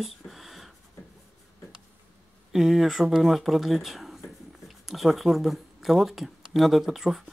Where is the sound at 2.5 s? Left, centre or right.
Centre.